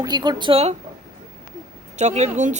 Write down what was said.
কি করছো? চকলেট গুনছো?